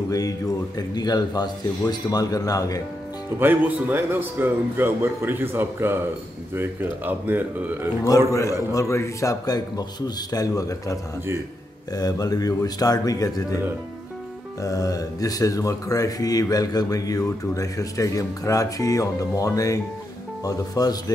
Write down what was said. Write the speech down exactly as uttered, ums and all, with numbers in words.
हो गई, जो टेक्निकल अल्फाज थे वो इस्तेमाल करना आ गए। तो भाई वो सुना है ना उसका, उनका उमर कुरैशी साहब का जो एक आपने उमर उमर कुरैशी साहब का एक मखसूस स्टाइल हुआ करता था। जी। मतलब ये वो स्टार्ट में ही कहते थे, "This is Umar Qureshi welcoming you to National Stadium Karachi on the morning of the first day."